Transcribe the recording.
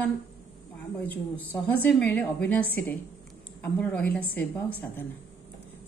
ଆମ ଯେଉଁ ସହଜେ ମିଳେ ଅବିନାଶୀରେ ଆମର ରହିଲା ସେବା ଆଉ ସାଧନା।